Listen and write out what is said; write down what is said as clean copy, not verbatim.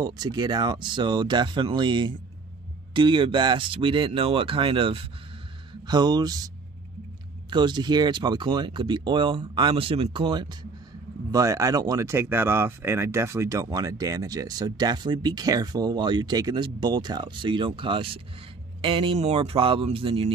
To get out, so definitely do your best. We didn't know what kind of hose goes to here. It's probably coolant, it could be oil. I'm assuming coolant, but I don't want to take that off, and I definitely don't want to damage it. So definitely be careful while you're taking this bolt out so you don't cause any more problems than you need.